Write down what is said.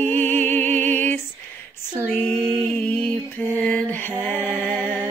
Peace, sleep in heavenly.